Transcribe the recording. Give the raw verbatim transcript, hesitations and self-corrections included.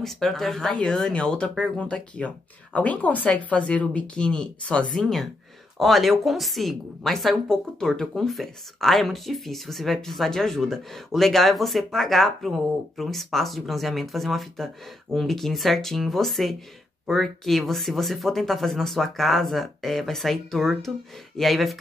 Espero ter ajudado. A Rayane, a outra pergunta aqui, ó. Alguém consegue fazer o biquíni sozinha? Olha, eu consigo, mas sai um pouco torto, eu confesso. Ah, é muito difícil, você vai precisar de ajuda. O legal é você pagar pro, pro um espaço de bronzeamento fazer uma fita, um biquíni certinho em você. Porque se você for tentar fazer na sua casa, é, vai sair torto e aí vai ficar